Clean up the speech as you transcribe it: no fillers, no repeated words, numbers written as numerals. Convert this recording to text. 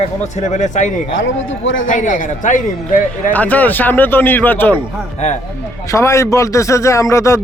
কোনো ছেলেপেলে চাইনি এখানে, চাইনি এখানে, চাইনি। আচ্ছা, সামনে তো নির্বাচন, হ্যাঁ, সবাই বলতেছে যে আমরা তো।